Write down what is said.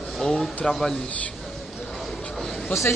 Ou trabalhístico. Você